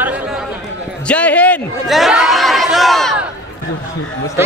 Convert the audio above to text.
Jai Hind.